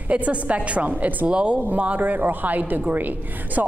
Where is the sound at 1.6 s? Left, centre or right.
Right.